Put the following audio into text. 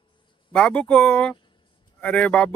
बाबू को, अरे बाबू.